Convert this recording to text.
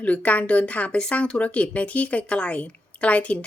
หรือการเดินทางไปสร้างธุรกิจในที่ไกลๆไกลถิ่น